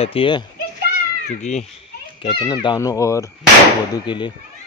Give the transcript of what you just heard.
रहती है, क्योंकि कहते हैं ना दानों और वधू के लिए।